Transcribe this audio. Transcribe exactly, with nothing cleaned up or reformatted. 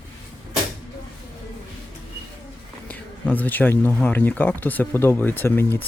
Надзвичайно гарні кактуси, подобаються мені.